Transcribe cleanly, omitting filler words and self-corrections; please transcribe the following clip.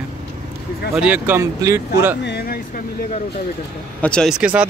और ये कंप्लीट पूरा में है ना, इसका मिलेगा रोटावेटर का। अच्छा, इसके साथ।